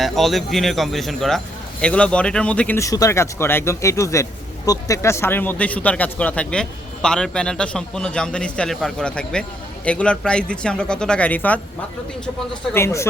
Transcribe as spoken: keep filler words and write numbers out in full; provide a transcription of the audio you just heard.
Olive গ্রিনের combination করা। এগুলো বডিটার মধ্যে কিন্তু সুতার কাজ করা, একদম এ টু জেড প্রত্যেকটা শাড়ির মধ্যে সুতার কাজ করা থাকবে। পাড়ের প্যানেলটা সম্পূর্ণ জামদানি স্টাইলের পার করা থাকবে। এগুলার প্রাইস দিচ্ছি আমরা কত টাকায় রিফাত? মাত্র তিনশো পঞ্চাশ টাকা। তিনশো।